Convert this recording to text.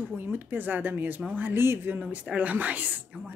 Ruim, muito pesada mesmo. É um alívio não estar lá mais. É um